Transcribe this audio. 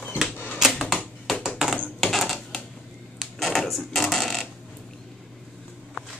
Door doesn't lock.